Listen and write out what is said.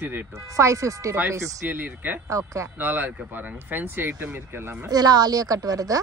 Rate 550 rupees. 550 இருக்கு. Okay. நல்லா இருக்கு பாருங்க. ஃபேன்சி ஐட்டம் இருக்கு எல்லாமே. இதெல்லாம் ஆலியா கட் வருது.